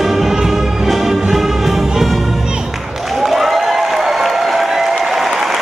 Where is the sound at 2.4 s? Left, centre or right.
Centre.